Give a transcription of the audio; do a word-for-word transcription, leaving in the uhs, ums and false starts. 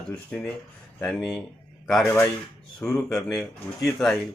दृष्टीने त्यांनी कार्यवाही सुरू करणे उचित राहील.